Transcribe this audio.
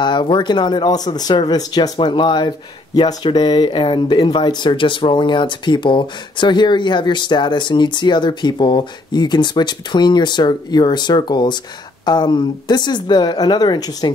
Working on it. Also, the service just went live yesterday, and the invites are just rolling out to people. So here you have your status, and you'd see other people. You can switch between your circles. This is another interesting